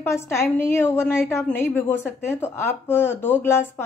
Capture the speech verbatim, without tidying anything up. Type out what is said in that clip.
पास time नहीं है, overnight आप नहीं भिगो सकते हैं, तो आप दो ग्लास पानी।